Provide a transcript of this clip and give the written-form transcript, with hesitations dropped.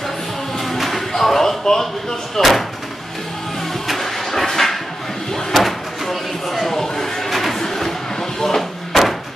Poď, poď, vydrž to.